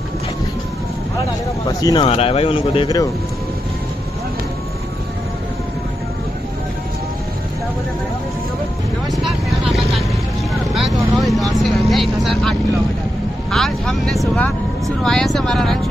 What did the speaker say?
पसीना आ रहा है भाई उनको, देख रहे हो। नमस्कार, मेरा नाम है कार्तिक जोशी और मैं दौड़ रहा हूँ इंदौर से अयोध्या 1008 किलोमीटर। आज हमने सुबह सुरवाया से हमारा रन।